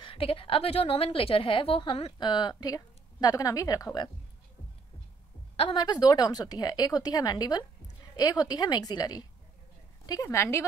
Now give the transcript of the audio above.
ठीक है, अब जो नोमेनक्लेचर है वो हम ठीक है, दांतों का नाम भी रखा हुआ है। अब हमारे पास दो टर्म्स होती है, एक होती है मैंडिबल, एक होती है मैक्सिलरी। ठीक है, मैंडिबल।